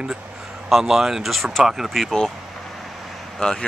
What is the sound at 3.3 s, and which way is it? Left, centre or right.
Speech, centre.